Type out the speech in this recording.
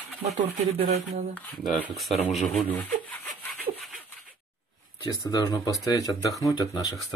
Мотор перебирать надо. Да, как старому «Жигулю». Тесто должно постоять, отдохнуть от наших.